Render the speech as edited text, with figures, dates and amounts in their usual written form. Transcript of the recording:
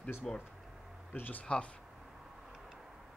This board. It's just half.